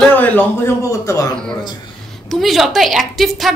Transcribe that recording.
ওই লম্ফ জম্প করতে বারণ করেছে। তুমি যত অ্যাক্টিভ থাকবে।